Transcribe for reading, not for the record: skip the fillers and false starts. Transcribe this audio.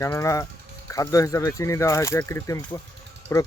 কেননা খাদ্য হিসাবে চিনি দেওয়া হয়েছে কৃত্রিম।